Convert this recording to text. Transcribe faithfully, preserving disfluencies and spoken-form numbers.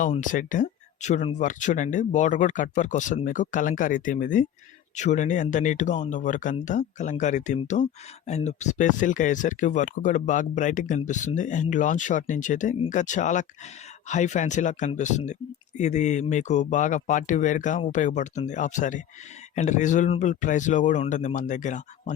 ఉంది సెట్. చూడండి, వర్క్ చూడండి. బార్డర్ కూడా కట్ వర్క్ వస్తుంది మీకు. కలంకారీ థీమ్ ఇది. చూడండి, ఎంత నీట్గా ఉందో వర్క్ అంతా కలంకారీ థీమ్తో. And space silk అయ్యేసరికి వర్క్ కూడా బాగా బ్రైట్గా కనిపిస్తుంది. And long short నుంచి అయితే ఇంకా చాలా హై ఫ్యాన్సీ లాగా కనిపిస్తుంది. ఇది మీకు బాగా పార్టీ వేర్గా ఉపయోగపడుతుంది half sorry. And reasonable ప్రైస్లో కూడా ఉంటుంది మన దగ్గర.